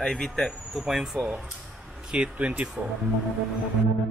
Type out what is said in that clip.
i-VTEC 2.4 K24.